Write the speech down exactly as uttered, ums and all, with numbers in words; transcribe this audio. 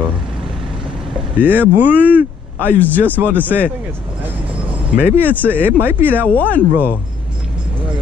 Yeah, boy. I was just about to say. This thing is heavy, bro. Maybe it's, it might be that one, bro.